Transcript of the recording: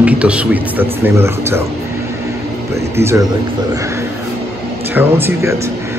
Junquito Suites, that's the name of the hotel. But these are like the towels you get.